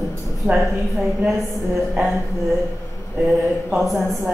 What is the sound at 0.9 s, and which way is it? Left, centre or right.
A man's voice, centre.